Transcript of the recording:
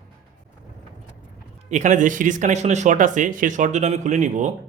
এখানে যে series কানেকশনের short আছে সেই শর্ট দুটো আমি খুলে নিব।